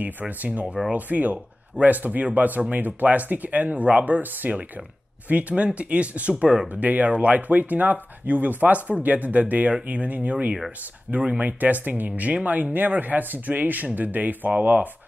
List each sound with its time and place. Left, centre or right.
0.0 s speech: right